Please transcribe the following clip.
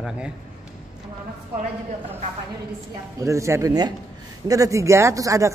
Ya. Anak-anak sekolah juga perlengkapannya udah disiapin. Udah disiapin ya. Ini ada tiga, terus ada.